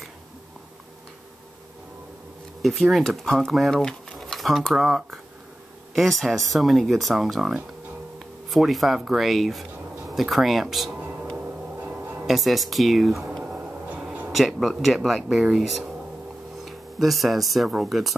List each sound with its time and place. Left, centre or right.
2.6 s speech: centre
11.0 s music: centre
12.3 s speech: centre